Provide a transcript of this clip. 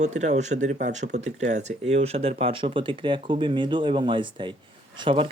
প্রতিটা ঔষধেরই পার্শ্ব প্রতিক্রিয়া আছে। এই ঔষধের পার্শ্ব প্রতিক্রিয়া খুবই মৃদু এবং অস্থায়ী। সবার।